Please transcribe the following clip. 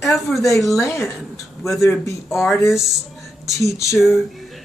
Wherever they land, whether it be artist, teacher,